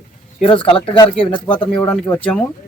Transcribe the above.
ఈరోజు కలెక్టర్ గారికి వినతి పత్రం ఇవ్వడానికి వచ్చాము.